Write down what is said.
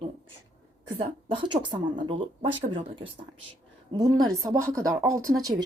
Olmuş. Kıza daha çok samanla dolu başka bir oda göstermiş. Bunları sabaha kadar altına çevir.